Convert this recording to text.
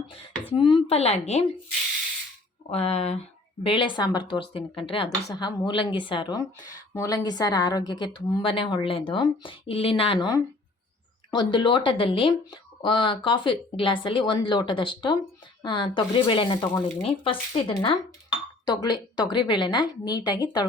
ಸಿಂಪಲ್ಲಾಗಿ ಬೇಳೆ ಸಾಂಬಾರು ತೋರಿಸ್ತೀನಿ ಕಣ್ರಿ. ಅದು ಸಹ ಮೂಲಂಗಿ ಸಾರು. ಮೂಲಂಗಿ ಸಾರು ಆರೋಗ್ಯಕ್ಕೆ ತುಂಬಾ ಒಳ್ಳೆಯದು. ಇಲ್ಲಿ ನಾನು ಒಂದು ಲೋಟದಲ್ಲಿ, ಕಾಫಿ ಗ್ಲಾಸಲ್ಲಿ ಒಂದು ಲೋಟದಷ್ಟು ತೊಗರಿಬೇಳೆನ ತೊಗೊಂಡಿದ್ದೀನಿ. ಫಸ್ಟ್ ಇದನ್ನು ತೊಗರಿಬೇಳೆನ ನೀಟಾಗಿ.